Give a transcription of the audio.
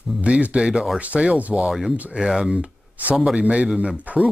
These data are sales volumes, and somebody made an improvement.